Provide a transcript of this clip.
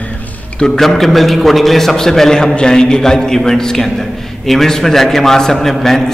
तो drum Kimbal की coding के लिए सबसे पहले हम जाएंगे गाइस इवेंट्स के अंदर। इवेंट्स में जाके वहाँ से अपने व्हेन